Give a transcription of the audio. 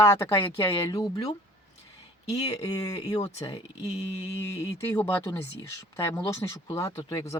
Така, як я люблю. І оце, і ти його багато не з'їш. Та молочний шоколад, то як.